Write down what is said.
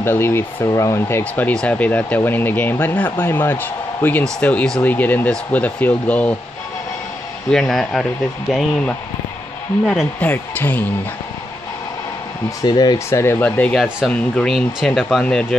Belibi throwing picks, but he's happy that they're winning the game, but not by much. We can still easily get in this with a field goal. We are not out of this game. Not in 13. You see, they're excited, but they got some green tint up on their jersey.